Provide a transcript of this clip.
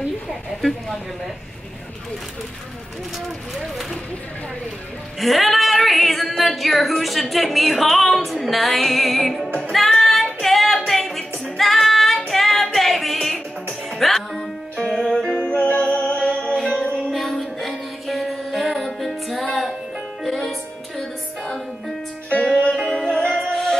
You got everything on your list. And I got a reason that you're who should take me home tonight. Tonight, yeah, baby, tonight, yeah, baby. Turn around. Every now and then I get a little bit tired of listening to the sound of my tears.